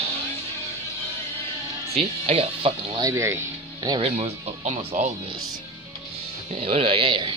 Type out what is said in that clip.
See? I got a fucking library. And I read almost all of this. Hey, what do I got here?